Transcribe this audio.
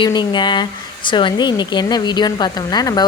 Evening. So வந்து இன்றைக்கி என்ன வீடியோன்னு பார்த்தோம்னா, நம்ம